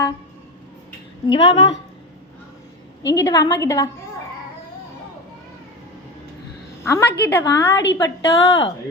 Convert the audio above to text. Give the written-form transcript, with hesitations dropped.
இங்கே வா வா, எங்கிட்ட வா, அம்மா கிட்ட வா, அம்மா கிட்ட வாடி பட்டோ.